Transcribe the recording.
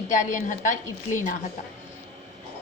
Italian હતા, ઇટલીના હતા.